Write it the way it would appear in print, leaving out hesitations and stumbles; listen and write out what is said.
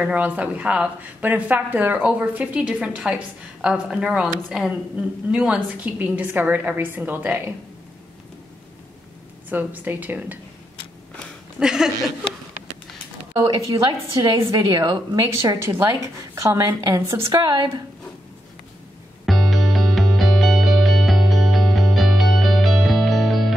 Neurons that we have, but in fact there are over 50 different types of neurons, and new ones keep being discovered every single day. So stay tuned. So if you liked today's video, make sure to like, comment, and subscribe.